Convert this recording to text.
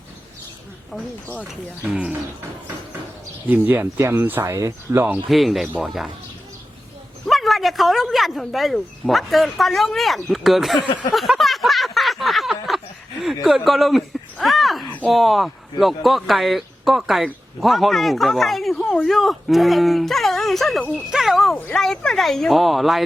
เอานี่พ่อเสีย ยิ้มแย้มแจ่มใส ร้องเพลงได้บ่ยาย มันว่าได้เข้าโรงเรียนเท่าใดลูก บ่ มันเกิดก่อนโรงเรียน มันเกิดก่อนโรงเรียน อ๋อ ร้องกอไก่ กอไก่ ฮอ ฮอนกฮูกได้บ่ กอไก่นี่ฮู้อยู่ สระอี สระอือ สระอุ สระอู ไล่ไปได้อยู่ อ๋อ ไล่